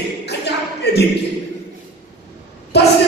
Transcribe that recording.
Künyang ke dikeh. Tase